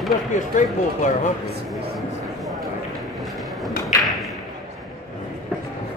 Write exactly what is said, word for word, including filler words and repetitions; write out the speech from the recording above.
You must be a straight pool player, huh?